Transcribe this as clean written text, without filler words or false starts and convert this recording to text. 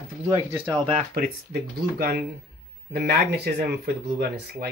The blue I could just dial back, but it's the blue gun. The magnetism for the blue gun is slightly.